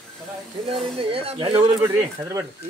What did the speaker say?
ಎಲ್ಲಿ ಹೋಗುದಿಲ್ಲ ಬಿಡ್ರಿ, ಹೆದರ್ಬೇಡ್ರಿ.